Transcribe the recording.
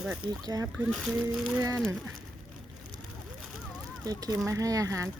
วัสดีจ้าเพื่อนๆ ยายเข็มมาให้อาหาร